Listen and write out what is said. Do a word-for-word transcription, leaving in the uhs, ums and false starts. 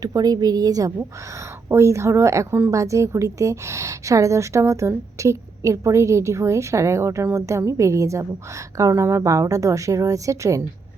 একটু পরেই বেরিয়ে যাব। ওই ধরো এখন বাজে ঘড়িতে সাড়ে দশটা মতন, ঠিক এরপরেই রেডি হয়ে সাড়ে এগারোটার মধ্যে আমি বেরিয়ে যাব, কারণ আমার বারোটা দশে রয়েছে ট্রেন।